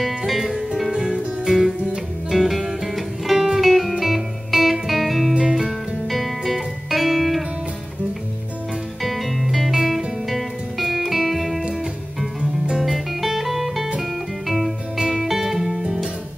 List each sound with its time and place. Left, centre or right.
0.3 s music: centre
9.0 s music: centre
11.6 s music: centre
12.7 s music: centre